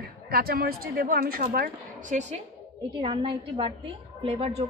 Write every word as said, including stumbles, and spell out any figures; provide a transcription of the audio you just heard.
কাঁচামরিচটি দেবো আমি সবার শেষে, এটি রান্নায় একটি বাড়তি ফ্লেভার যোগ।